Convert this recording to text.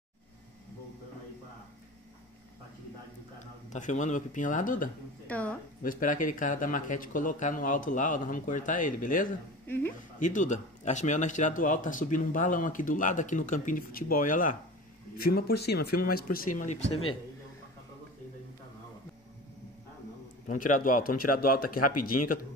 Voltando aí pra atividade do canal. Tá filmando meu pipinha lá, Duda? Tô. Vou esperar aquele cara da maquete colocar no alto lá, ó. Nós vamos cortar ele, beleza? Uhum. E Duda, acho melhor nós tirar do alto, tá subindo um balão aqui do lado, aqui no campinho de futebol, olha lá. Filma por cima, filma mais por cima ali pra você ver. Vamos tirar do alto, vamos tirar do alto aqui rapidinho que eu...